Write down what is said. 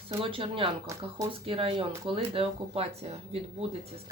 Село Чернянка, Каховський район. Коли деокупація відбудеться?